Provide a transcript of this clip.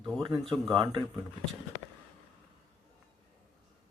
దూరం నుంచి ఒక గాండ్రింపు వినిపించింది.